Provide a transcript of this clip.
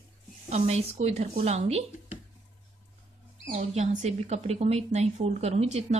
अब मैं इसको इधर को लाऊंगी और यहाँ से भी कपड़े को मैं इतना ही फोल्ड करूंगी जितना।